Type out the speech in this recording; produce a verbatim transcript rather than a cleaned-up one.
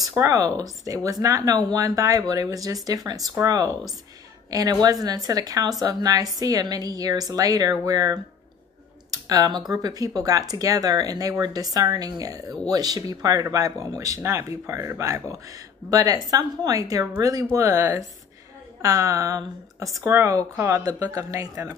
Scrolls. It was not no one Bible. It was just different scrolls. And it wasn't until the Council of Nicaea many years later where um, a group of people got together and they were discerning what should be part of the Bible and what should not be part of the Bible. But at some point, there really was um, a scroll called the Book of Nathan the